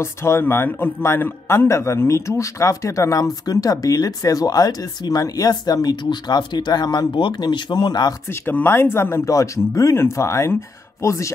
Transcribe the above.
Tollmann und meinem anderen MeToo-Straftäter namens Günter Belitz, der so alt ist wie mein erster MeToo-Straftäter Hermann Burg, nämlich 85, gemeinsam im Deutschen Bühnenverein, wo sich